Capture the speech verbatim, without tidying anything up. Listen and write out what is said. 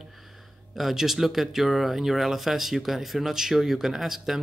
Uh, just look at your uh, in your L F S. You can, if you're not sure, you can ask them.